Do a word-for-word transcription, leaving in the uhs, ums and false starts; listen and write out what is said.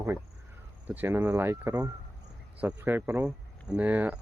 હોય તો ચેનલને લાઈક કરો, સબસ્ક્રાઈબ કરો અને.